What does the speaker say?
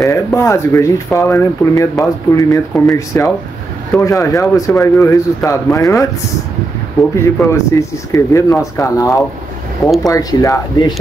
É básico, a gente fala, né? Polimento básico, polimento comercial. Então já já você vai ver o resultado. Mas antes, vou pedir para você se inscrever no nosso canal, compartilhar, deixar.